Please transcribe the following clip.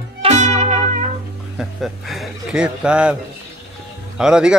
¿Qué tal? Ahora diga.